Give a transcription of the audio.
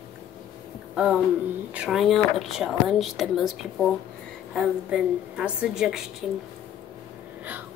Trying out a challenge that most people have been not suggesting.